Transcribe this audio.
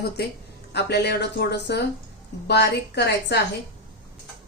होते. आपल्याला एवढं थोडंसं बारीक करायचं आहे.